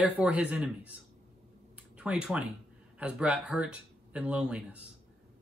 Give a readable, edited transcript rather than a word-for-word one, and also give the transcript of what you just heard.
Therefore his enemies. 2020 has brought hurt and loneliness.